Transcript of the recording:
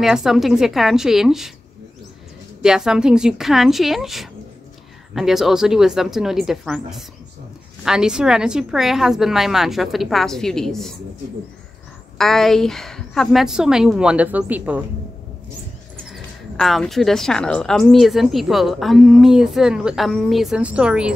There are some things you can't change. There are some things you can change. And there's also the wisdom to know the difference. And the Serenity Prayer has been my mantra for the past few days. I have met so many wonderful people through this channel. Amazing people, amazing, with amazing stories.